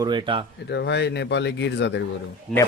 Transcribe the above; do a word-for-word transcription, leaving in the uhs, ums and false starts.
গরু এটা? এটা ভাই নেপালি গির জাতের গরু।